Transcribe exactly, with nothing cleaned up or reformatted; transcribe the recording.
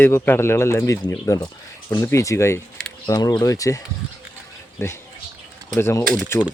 ഇപ്പോൾ പെടലുകളെല്ലാം വിരിഞ്ഞു. ഇതുണ്ടോ, ഇവിടുന്ന് പീച്ചിക്കായി. അപ്പോൾ നമ്മളിവിടെ വെച്ച് ദേ ഇവിടെ വെച്ച് നമ്മൾ ഒടിച്ചു കൊടുക്കും.